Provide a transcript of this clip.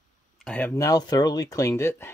I have now thoroughly cleaned it.